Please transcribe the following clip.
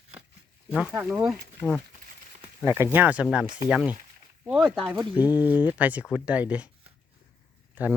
เนาะ คักเนาะเฮ้ย แล้วก็ยาวส่ำด้ามเสียมนี่ โอ้ย ตายพอดี ปี๊ด ไผสิขุดได้เด้ ถ้าแ